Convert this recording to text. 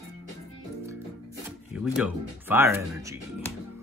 Here we go. Fire Energy.